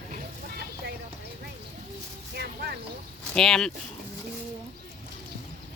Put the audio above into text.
แฮม